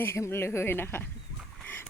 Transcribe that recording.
ต็มเลยนะคะ